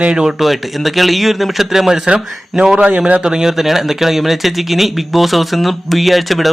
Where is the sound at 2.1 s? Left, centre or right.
Centre.